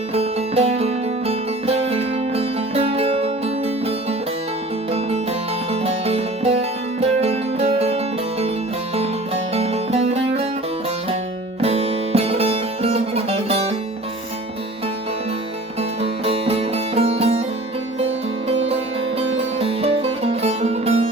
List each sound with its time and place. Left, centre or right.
0.1 s music: right
11.6 s music: right
15.8 s music: right
19.5 s music: right